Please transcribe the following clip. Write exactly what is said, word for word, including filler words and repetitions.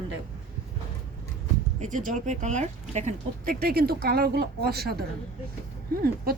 এই যে জলপাই কালার দেখেন, প্রত্যেকটাই কিন্তু কালারগুলো অসাধারণ। হুম।